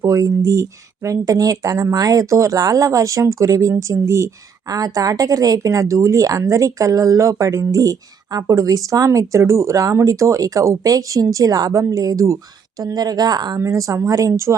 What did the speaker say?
పోయింది. వెంటనే తన మాయతో రాళ్ల వర్షం కురిపించింది. ఆ తాటకి రేపిన ధూళి అందరి కళ్ళల్లో పడింది. అప్పుడు విశ్వామిత్రుడు రాముడితో ఇక ఉపేక్షించి లాభం లేదు. తొందరగా ఆమెను సంహరించు.